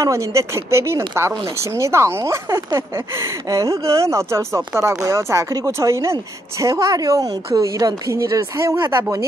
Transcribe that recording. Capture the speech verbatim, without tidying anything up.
원인데 택배비는 따로 내십니다. 예, 흙은 어쩔 수 없더라고요. 자, 그리고 저희는 재활용 그 이런 비닐을 사용하다 보니.